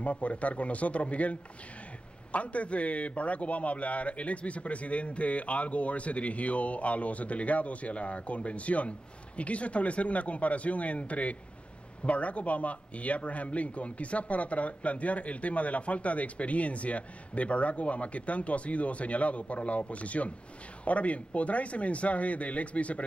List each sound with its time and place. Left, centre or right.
0.0 s speech: left